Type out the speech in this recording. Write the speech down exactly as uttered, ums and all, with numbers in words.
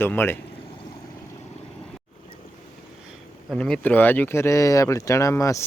મળે. અને મિત્રો, આજુ ખેરે આપણે ચણામાં.